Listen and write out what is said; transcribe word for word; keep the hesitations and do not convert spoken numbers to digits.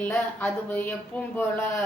இல்லை, அது எப்பவும் போல்.